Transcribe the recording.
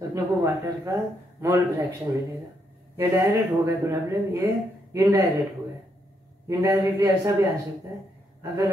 तो अपने को वाटर का मोल फ्रैक्शन मिलेगा। ये डायरेक्ट हो गया प्रॉब्लम, ये इनडायरेक्ट हो गया। इनडायरेक्टली ऐसा भी आ सकता है, अगर।